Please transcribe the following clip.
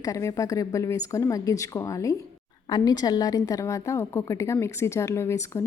కరివేపాకు రెబ్బలు వేసుకొని మగ్గించుకోవాలి. అన్నీ చల్లారిన తర్వాత ఒక్కొక్కటిగా మిక్సీ జార్లో వేసుకొని.